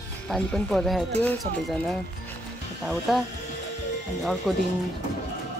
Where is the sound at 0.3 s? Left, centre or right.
Centre.